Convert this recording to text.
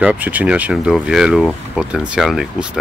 Przyczynia się do wielu potencjalnych